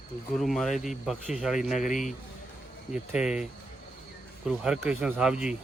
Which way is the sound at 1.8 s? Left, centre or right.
Left.